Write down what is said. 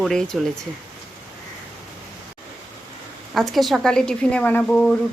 করেই চলেছে। আজকে সকালে টিফিনে বানাবো।